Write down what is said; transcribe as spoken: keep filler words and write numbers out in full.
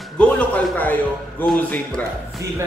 Go local tayo, go Zebra. Zebra.